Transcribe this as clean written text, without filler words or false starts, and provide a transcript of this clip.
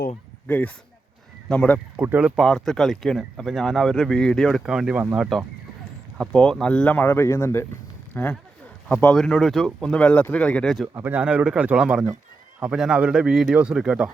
Guys, നമ്മുടെ കുട്ടികൾ പാടത്ത് കളിക്കുകയാണ്. അപ്പോൾ ഞാൻ അവരുടെ വീഡിയോ എടുക്കാൻ വേണ്ടി വന്ന കേട്ടോ. അപ്പോൾ നല്ല മഴ പെയ്യുന്നുണ്ട്. അപ്പോൾ അവരിനോട് ചോദിച്ചു ഒന്ന് വെള്ളത്തിൽ കളിക്കട്ടെ ചോദിച്ചു. അപ്പോൾ ഞാൻ അവരോട് കളിച്ചോളാൻ പറഞ്ഞു. അപ്പോൾ ഞാൻ അവരുടെ വീഡിയോസ് എടുക്കാം കേട്ടോ.